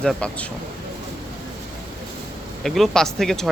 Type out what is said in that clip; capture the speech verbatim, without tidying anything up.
হাজার পাঁচশো। এগুলো পাঁচ থেকে ছয়।